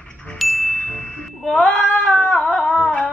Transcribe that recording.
Wow!